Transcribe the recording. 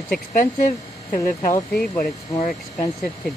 It's expensive to live healthy, but it's more expensive to